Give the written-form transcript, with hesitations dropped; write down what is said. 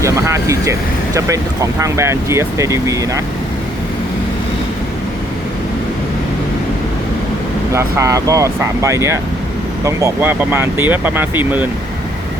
Yamaha T7 จะเป็นของทางแบรนด์ GSADV นะ ราคาก็ 3 ใบเนี้ย ต้องบอกว่าประมาณตีไว้ประมาณ 40,000